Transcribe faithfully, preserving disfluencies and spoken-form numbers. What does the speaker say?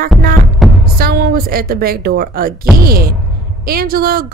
Knock, knock. Someone was at the back door again. Angela.